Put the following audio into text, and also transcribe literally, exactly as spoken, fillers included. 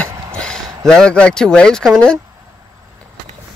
Does that look like two waves coming in?